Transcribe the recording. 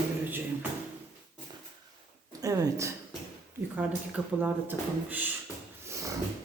Göreceğim. Evet. Yukarıdaki kapılar da takılmış.